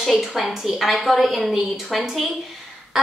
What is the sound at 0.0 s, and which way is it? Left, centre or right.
A woman's voice, centre.